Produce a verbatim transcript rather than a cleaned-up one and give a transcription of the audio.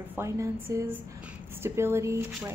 Finances, stability, right?